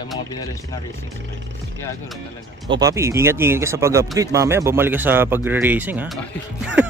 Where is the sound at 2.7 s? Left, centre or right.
Centre.